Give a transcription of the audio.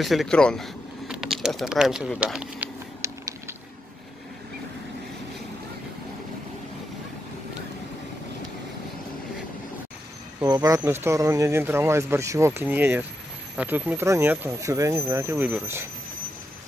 Электрон. Сейчас направимся туда. В обратную сторону ни один трамвай с Борщаговки не едет. А тут метро нет, отсюда я не знаю, как я выберусь.